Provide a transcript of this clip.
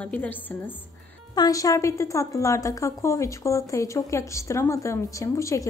Kullanabilirsiniz. Ben şerbetli tatlılarda kakao ve çikolatayı çok yakıştıramadığım için bu şekilde.